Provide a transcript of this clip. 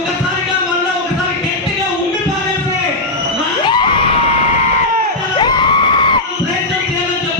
ఒకసారిగా మళ్ళా ఒకసారి గట్టిగా ఉమ్మి పారేసి ప్రయత్నం చేయాలని.